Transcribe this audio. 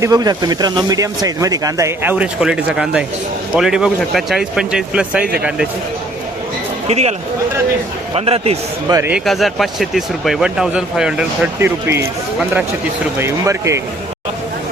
बघू शकता मित्रांनो, मीडियम साईजमध्ये कांदा आहे, ॲव्हरेज क्वालिटीचा कांदा आहे. क्वालिटी बघू शकता, 40-45 प्लस साईज आहे कांद्याची. किती गेला? 1530. बरं, 1530 रुपये, ₹1530, 1530 रुपये. उंबरखे.